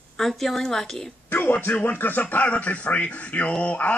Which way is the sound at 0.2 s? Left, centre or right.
Centre.